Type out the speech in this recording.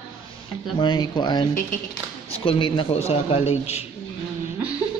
My kuan, schoolmate na ko sa college.